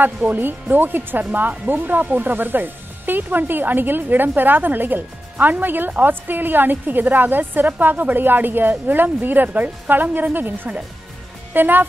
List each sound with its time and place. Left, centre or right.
0.0 s speech: right